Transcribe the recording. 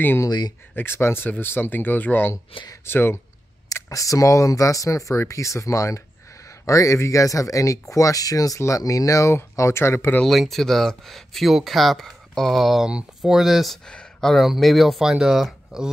Extremely expensive if something goes wrong. So, a small investment for a peace of mind. All right, if you guys have any questions, let me know. I'll try to put a link to the fuel cap for this. I don't know, maybe I'll find a